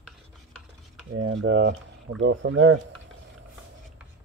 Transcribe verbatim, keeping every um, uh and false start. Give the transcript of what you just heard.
And uh, we'll go from there.